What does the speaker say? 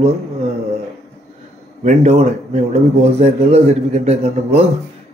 පුළුවන් වෙන්න ඕනේ. මේ උඩමි කෝස් එකක් කරලා සර්ටිෆිකේට් එකක් ගන්න පුළුවන්.